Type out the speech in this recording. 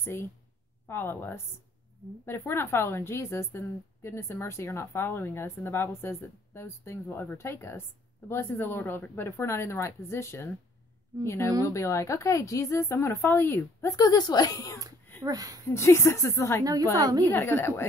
Follow us. But if we're not following Jesus, then goodness and mercy are not following us. And the Bible says that those things will overtake us. The blessings of the Lord will overtake. But if we're not in the right position, you know, we'll be like, okay, Jesus, I'm going to follow you. Let's go this way. Right. And Jesus is like, no, you follow me. You got to go that way.